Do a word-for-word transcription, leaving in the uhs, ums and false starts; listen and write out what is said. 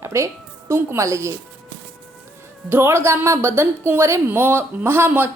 આપણે ટૂંકમાં લઈએ. ધ્રોળ ગામમાં બદન કુંવરે મહા.